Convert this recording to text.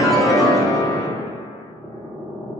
(no speech)